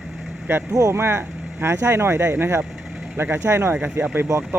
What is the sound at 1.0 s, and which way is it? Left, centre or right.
Speech, right.